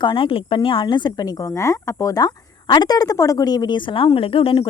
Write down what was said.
ஐக்கானை கிளிக் பண்ணி ஆல்னு செட் பண்ணிக்கோங்க. அப்போது தான் அடுத்தடுத்து போடக்கூடிய வீடியோஸ் எல்லாம் உங்களுக்கு உடனுக்குடன்.